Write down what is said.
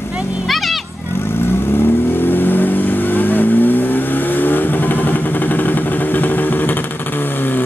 Není. Tady!